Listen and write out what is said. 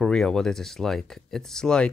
Korea, what it is like. It's like.